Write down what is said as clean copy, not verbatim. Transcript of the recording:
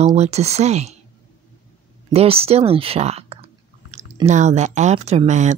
What to say. They're still in shock. Now, the aftermath.